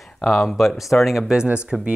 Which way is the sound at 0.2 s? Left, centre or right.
Centre.